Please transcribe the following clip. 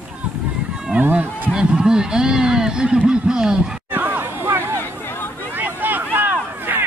All right, pass is made and incomplete pass.